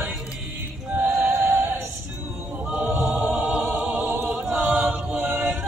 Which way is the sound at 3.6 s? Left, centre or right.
Right.